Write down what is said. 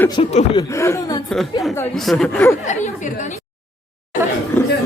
Żartuję. Luna, co ty pierdolisz? Serio pierdoli?